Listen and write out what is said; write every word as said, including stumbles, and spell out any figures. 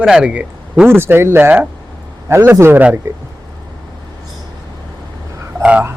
ஃப்ளேவராக இருக்கு. ஊர் ஸ்டைலில் நல்ல ஃப்ளேவராக இருக்கு.